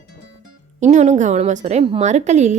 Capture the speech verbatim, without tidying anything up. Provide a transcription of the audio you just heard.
இன்னொன்று கவனமாக சொல்கிறேன், மருக்கள்.